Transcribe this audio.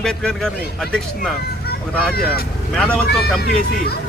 అంబేద్కర్ గారిని అధ్యక్షతన ఒక మేధావులతో కమిటీ వేసి.